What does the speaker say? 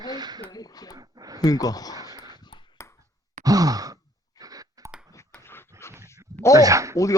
그러니까. 어? 어디가?